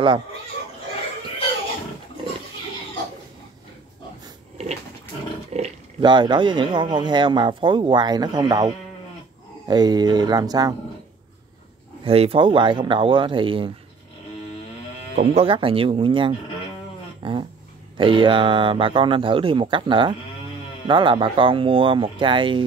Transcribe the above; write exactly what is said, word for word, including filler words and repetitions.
Lên. Rồi đối với những con con heo mà phối hoài nó không đậu thì làm sao? Thì phối hoài không đậu thì cũng có rất là nhiều nguyên nhân. À, thì à, bà con nên thử thêm một cách nữa, đó là bà con mua một chai.